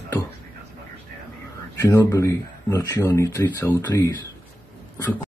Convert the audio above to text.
To. Ginobili noći oni trica u 3.